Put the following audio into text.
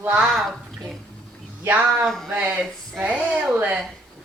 Лапки, я веселе.